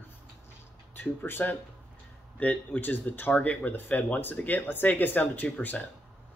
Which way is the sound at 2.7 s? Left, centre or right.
Left.